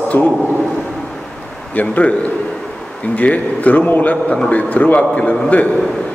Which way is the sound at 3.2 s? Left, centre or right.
Left.